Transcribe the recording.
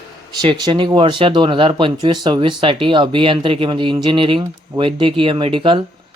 शैक्षणिक वर्ष 2025-26साठी अभियांत्रिकी म्हणजे इंजिनिअरिंग, वैद्यकीय मेडिकल.